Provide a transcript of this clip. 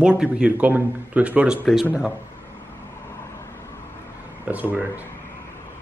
More people here coming to explore this place right now. That's so weird.